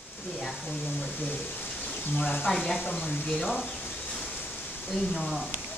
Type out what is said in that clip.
Te apoyo te mora payaso monjero. Ino.